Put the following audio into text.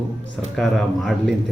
ಸರ್ಕಾರ ಮಾಡಲಿ ಅಂತ.